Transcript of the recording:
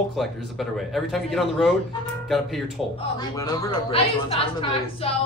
Collector is a better way. Every time you get on the road, gotta pay your toll. We went over a bridge I use one time and FasTrak, so.